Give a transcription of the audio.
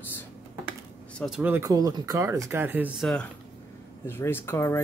So it's a really cool looking card. It's got his race car right.